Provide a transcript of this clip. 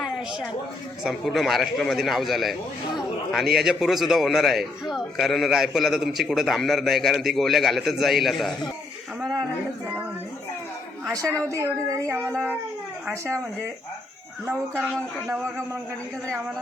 महाराष्ट्रात. संपूर्ण महाराष्ट्रामध्ये नाव झालं आहे आणि याच्या पुढे सुद्धा होणार आहे, कारण रायफल आता तुमची कुठं थांबणार नाही, कारण ती गोल्या घालतच जाईल आता. आम्हाला आनंदच झाला, म्हणजे आशा नव्हती एवढी, तरी आम्हाला आशा म्हणजे 9 क्रमांक, नववा क्रमांक निघाला तरी आम्हाला.